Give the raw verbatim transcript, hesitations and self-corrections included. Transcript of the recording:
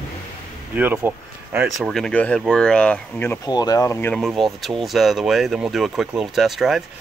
Beautiful. All right, so we're gonna go ahead. We're, uh, I'm gonna pull it out. I'm gonna move all the tools out of the way. Then we'll do a quick little test drive.